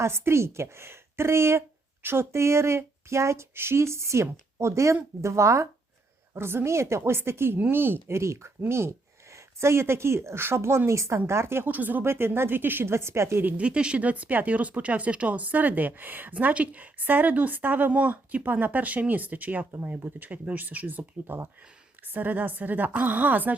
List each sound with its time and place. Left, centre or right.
0.0 s speech: right
13.4 s speech: centre